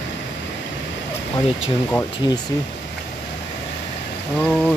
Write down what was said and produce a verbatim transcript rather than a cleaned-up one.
Ở đây trường gọi thì xí. Ô.